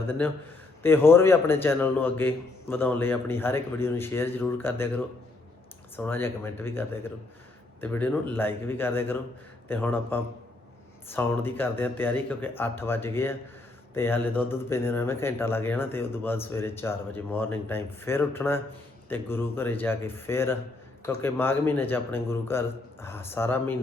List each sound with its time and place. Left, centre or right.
0.8 s a man's voice: centre